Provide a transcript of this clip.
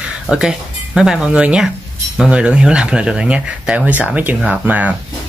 Ok, bye bye mọi người nha. Mọi người đừng hiểu lầm là được rồi nha. Tại Huy sợ mấy trường hợp mà.